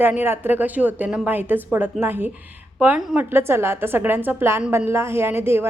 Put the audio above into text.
आणि रात्र कशी होते ना माहीतच पडत नाही. पण म्हटलं चला, आता सगळ्यांचा प्लॅन बनला आहे आणि देवा.